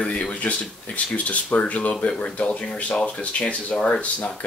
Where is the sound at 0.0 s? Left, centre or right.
Left.